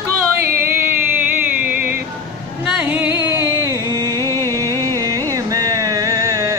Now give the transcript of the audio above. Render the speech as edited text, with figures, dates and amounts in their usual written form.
कोई नहीं।